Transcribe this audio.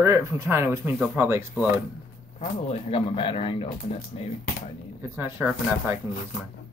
Order it from China, which means they'll probably explode. Probably. I got my batarang to open this, maybe. If I need If it's not sharp enough, I can use my...